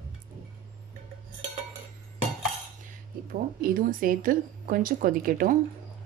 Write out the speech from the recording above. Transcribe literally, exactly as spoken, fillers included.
இப்போது இதுவும் சேர்த்து கொஞ்சம் கொதிக்கட்டும்.